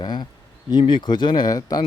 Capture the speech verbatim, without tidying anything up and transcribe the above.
이미 그 전에 딴.